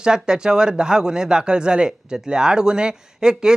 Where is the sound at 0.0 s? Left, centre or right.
Centre.